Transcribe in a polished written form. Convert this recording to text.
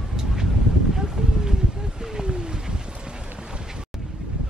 Go see, go see.